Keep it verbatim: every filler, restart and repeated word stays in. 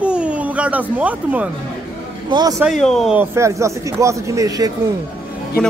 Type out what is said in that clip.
O lugar das motos, mano. Nossa, aí, ô Félix, você que gosta de mexer com, com